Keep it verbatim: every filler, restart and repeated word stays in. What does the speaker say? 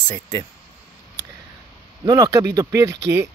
Sette. Non ho capito perché.